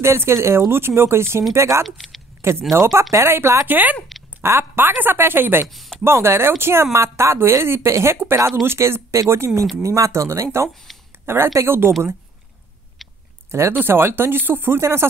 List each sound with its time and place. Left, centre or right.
0.0 s a woman's voice: right
3.6 s speech: right
4.4 s a woman's voice: right
5.7 s a sound: centre
6.0 s a woman's voice: right
9.6 s speech: centre
9.8 s speech: right
10.9 s a sound: centre
11.2 s a woman's voice: right
13.0 s a sound: centre
13.5 s a woman's voice: right